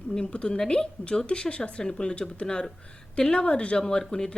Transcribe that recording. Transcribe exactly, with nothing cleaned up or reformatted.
నింపుతుందని జ్యోతిష శాస్త్ర నిపుణులు చెబుతున్నారు. తెల్లవారుజాము వరకు నిద్ర.